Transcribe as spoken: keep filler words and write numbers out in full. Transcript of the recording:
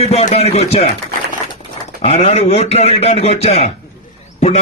పోవటానికి వచ్చా, ఆనాడు ఓట్లు అడగడానికి వచ్చా. ఇప్పుడు.